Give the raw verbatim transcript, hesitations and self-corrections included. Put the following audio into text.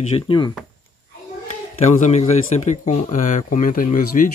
De jeito nenhum. Tem uns amigos aí sempre com, é, comentam aí nos meus vídeos.